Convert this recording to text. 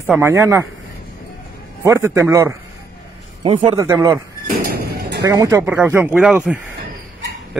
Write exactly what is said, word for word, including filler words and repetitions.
Esta mañana, fuerte temblor, muy fuerte el temblor. Tenga mucha precaución, cuidado. Sí.